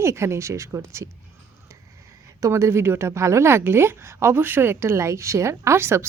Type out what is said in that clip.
এখানেই শেষ করছি। তোমাদের ভিডিওটা ভালো লাগলে অবশ্যই একটা লাইক, শেয়ার আর সাবস্ক্রাইব।